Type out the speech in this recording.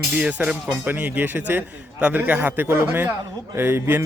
BSRM company এগিয়ে এসেছে। তাদেরকে হাতে কলমে এই বিএন।